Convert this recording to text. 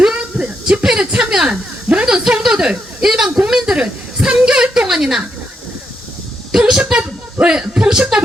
그 집회를 참여한 모든 성도들, 일반 국민들을 3개월 동안이나 통신법을